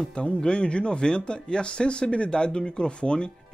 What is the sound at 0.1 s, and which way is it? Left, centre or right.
Speech, left.